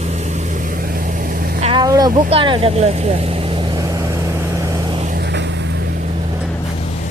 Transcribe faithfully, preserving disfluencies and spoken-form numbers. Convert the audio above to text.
આવડો ભૂકાનો ઢગલો થયો.